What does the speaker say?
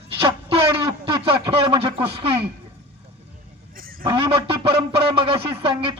शक्ती आणि युक्तीचा खेळ म्हणजे कुस्ती. भली मोठी परंपरा, मगाशी सांगितलं.